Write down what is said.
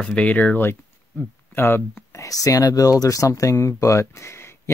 Vader, like Santa build or something, but